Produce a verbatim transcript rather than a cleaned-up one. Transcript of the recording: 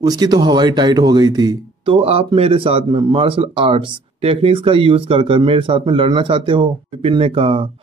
उसकी तो हवाई टाइट हो गई थी। तो आप मेरे साथ में martial arts techniques का यूज कर कर मेरे साथ में लड़ना चाहते हो? विपिन ने कहा।